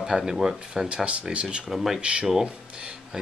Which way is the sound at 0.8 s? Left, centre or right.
Right.